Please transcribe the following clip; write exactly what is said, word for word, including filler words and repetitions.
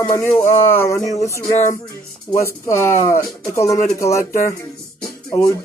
My new uh, my new Instagram was uh, Echo Limited Collector. I will.